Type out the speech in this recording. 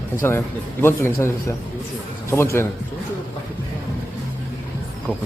괜찮아요? 이번 주 괜찮으셨어요? 저번 주에는? 그렇군요.